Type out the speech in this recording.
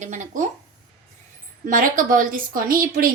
మనకు మరొక బౌల్ తీసుకొని ఇప్పుడు.